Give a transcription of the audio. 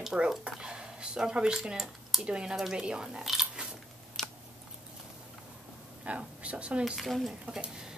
It broke. So I'm probably just gonna be doing another video on that. Oh, so something's still in there. Okay.